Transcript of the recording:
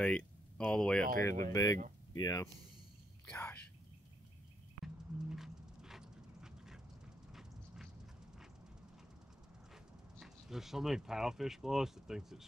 All the way up here, the big, yeah. Gosh. There's so many paddlefish below us that thinks it's